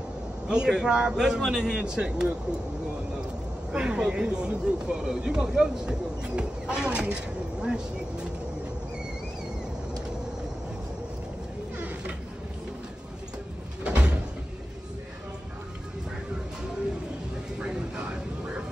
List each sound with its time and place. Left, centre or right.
0.5 s speech: centre
3.7 s speech: centre
13.8 s cupboard open or close: right